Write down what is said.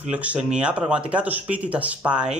Φιλοξενία. Πραγματικά το σπίτι τα σπάει.